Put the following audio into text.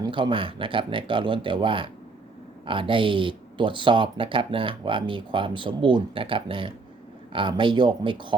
เข้ามานะครับนะก็ล้วนแต่ว่า ได้ตรวจสอบนะครับนะว่ามีความสมบูรณ์นะครับนะ ไม่โยกไม่ค